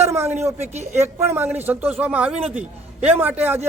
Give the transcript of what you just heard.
માંગણીઓ પૈકી એક પણ માંગણી સંતોષવામાં આવી નથી. એ માટે આજે